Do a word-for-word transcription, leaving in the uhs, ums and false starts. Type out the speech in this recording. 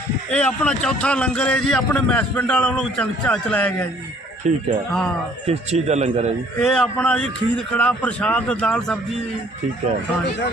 ایہہ اپنا چوتھا لنگر ہے جی، اپنے میس پنڈ والیاں ولوں چل- چ- چلایا گیا جی۔ ٹھیک ہے۔ ہاں۔ کس چیز دا لنگر ہے جی؟ ایہہ اپنا جی کھیر، کڑاہ پرشاد، دال سبزی جی۔ ٹھیک ہے۔ ہاں جی۔